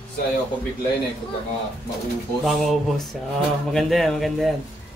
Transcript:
Kasi ayoko biglayin eh, kung baka maubos. Baka maubos. Oo, maganda yan, maganda yan.